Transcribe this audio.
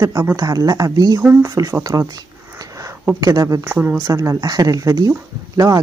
تبقى متعلقة بيهم في الفترة دي. وبكده بنكون وصلنا لآخر الفيديو. لو.